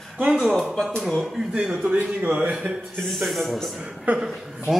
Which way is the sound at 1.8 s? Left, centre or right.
Right.